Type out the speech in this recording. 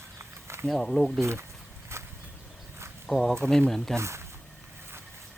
นี่ออกลูกดี กอก็ไม่เหมือนกัน